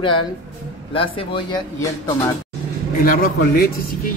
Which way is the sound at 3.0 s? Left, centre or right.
Left.